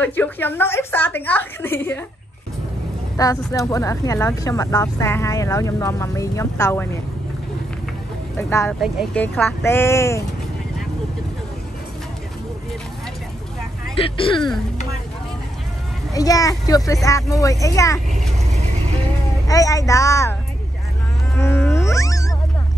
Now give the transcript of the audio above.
ជួបខ្ញុំនៅឯផ្សារទាំងអស់គ្នា។ តើសួស្តីបងប្អូនទាំងអស់គ្នា ឥឡូវខ្ញុំមកដល់ផ្សារហើយ ឥឡូវខ្ញុំនាំម៉ាមីខ្ញុំទៅហើយនេះ ដឹងដើរទិញអីគេខ្លះទេ។ អាយ៉ា ជួបស្រីស្អាតមួយ អាយ៉ា អីអៃដល់។